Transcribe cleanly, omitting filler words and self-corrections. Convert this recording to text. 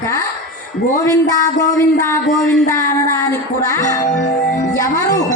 గోవిందా గోవిందా గోవిందా అనడానికి కూడా ఎవరు?